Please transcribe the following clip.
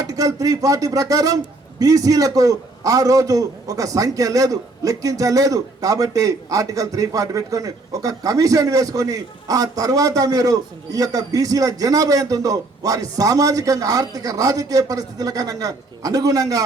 Article 340 ప్రకారం బీసీలకు ఆ రోజు ఒక సంఖ్య లేదు, లెక్కించలేదు. కాబట్టి ఆర్టికల్ 340 పెట్టుకొని ఒక కమిషన్ వేసుకొని ఆ తర్వాత మీరు ఈ యొక్క బీసీల జనాభా ఎంత ఉందో వారి సామాజికంగా, ఆర్థిక, రాజకీయ పరిస్థితుల అనుగుణంగా.